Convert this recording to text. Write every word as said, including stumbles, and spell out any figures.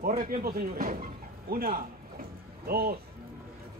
Corre tiempo, señores. Una, dos.